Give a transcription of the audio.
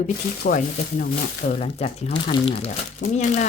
วิธีก้อยเนาะจ้ะพี่น้องเนาะหลังจากที่เฮาหั่นเนื้อแล้วบ่มีหยังหล